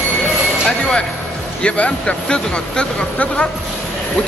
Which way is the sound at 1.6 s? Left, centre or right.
Left.